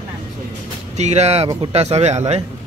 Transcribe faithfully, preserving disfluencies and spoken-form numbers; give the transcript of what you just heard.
तिघ्रा अब खुट्टा सबै हाल है।